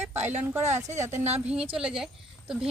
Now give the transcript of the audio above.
Pylon করা আছে যাতে না ভেঙে চলে যায়। তো।